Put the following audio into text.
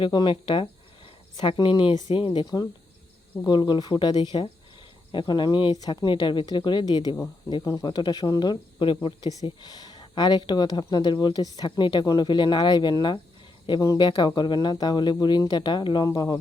এরকম একটা ছাঁকনি নিয়েছি, দেখুন গোল গোল ফুটা দেখা। এখন আমি এই ছাঁকনিটার ভিতরে করে দিয়ে দিব। দেখুন কতটা সুন্দর করে পড়তেছি। আর একটা কথা আপনাদের বলতেছি, ছাঁকনিটা কোনো ফেলে নাড়াইবেন না এবং বেঁকাও করবেন না, তাহলে বুরিন্দাটা লম্বা হবে।